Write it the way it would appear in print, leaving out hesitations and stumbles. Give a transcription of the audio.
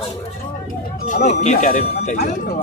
देखते हैं क्या रेट।